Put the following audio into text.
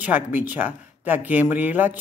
ჩაკბიჩა და გემრიელად.